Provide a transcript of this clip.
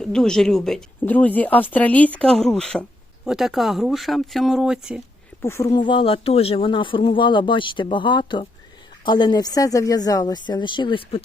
Дуже любить. Друзі, австралійська груша. Отака груша в цьому році. Поформувала теж, вона формувала, бачите, багато, але не все зав'язалося. Лишилось по